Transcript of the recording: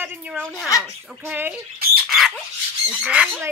In your own house, okay? It's very late.